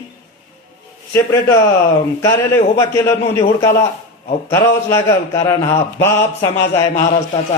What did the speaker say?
Separate कार्यालय उभा केलं नोंदी हुडकाला. अहो, करावंच लागेल, कारण हा बाप समाज आहे महाराष्ट्राचा.